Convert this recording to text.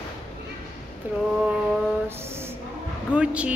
Terus Gucci.